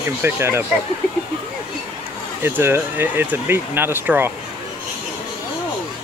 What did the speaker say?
You can pick that up. It's a beak, not a straw. Oh.